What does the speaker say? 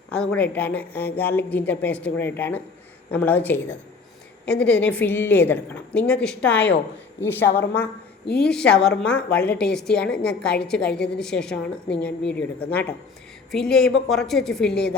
അതും കൂടെ ഇട്ടാണ്, ഗാർലിക് ജിഞ്ചർ പേസ്റ്റും കൂടെ ഇട്ടാണ് നമ്മളത് ചെയ്തത്. എന്നിട്ട് ഇതിനെ ഫില്ല് ചെയ്തെടുക്കണം. നിങ്ങൾക്കിഷ്ടമായോ ഈ ഷവർമ്മ? ഈ ഷവർമ്മ വളരെ ടേസ്റ്റിയാണ്. ഞാൻ കഴിച്ച് കഴിഞ്ഞതിന് ശേഷമാണ് ഞാൻ വീഡിയോ എടുക്കുന്നത് കേട്ടോ. ഫില്ല് ചെയ്യുമ്പോൾ കുറച്ച് വെച്ച് ഫില്ല് ചെയ്താൽ.